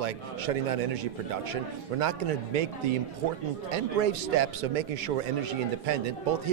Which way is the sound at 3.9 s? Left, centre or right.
Right.